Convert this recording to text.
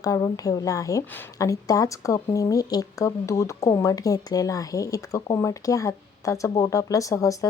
काढून ठेवलं आहे आणि त्याच कपनी मी 1 कप दूध कोमट घेतलेलं आहे. इतकं कोमट की हाताचं बोट आपलं सहज.